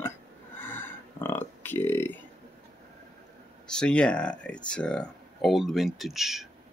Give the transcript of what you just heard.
Okay. So yeah, it's a old vintage.